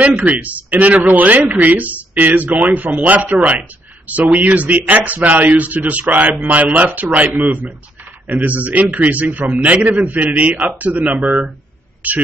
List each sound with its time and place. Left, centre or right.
0.2 s a man's voice: right